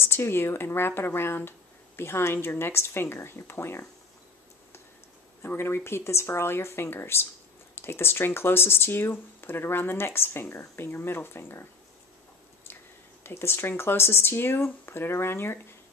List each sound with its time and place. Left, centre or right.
0.0 s speech: left
5.5 s speech: left
13.2 s speech: left